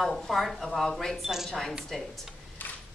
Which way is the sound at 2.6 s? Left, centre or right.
Left.